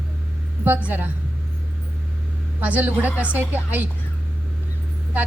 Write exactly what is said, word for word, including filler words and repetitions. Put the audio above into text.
बघ जरा माझं लुगडं कसं आहे ते ऐक.